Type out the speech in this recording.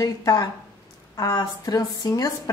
Ajeitar as trancinhas.